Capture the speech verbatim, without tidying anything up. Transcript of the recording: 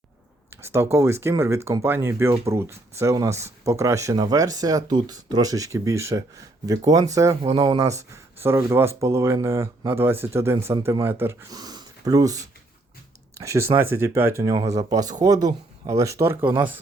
Ставковий скімер від компанії Біопрут. Це у нас покращена версія. Тут трошечки більше віконце. Воно у нас сорок два з половиною на двадцять один сантиметр. Плюс шістнадцять і п'ять у нього запас ходу, але шторка у нас.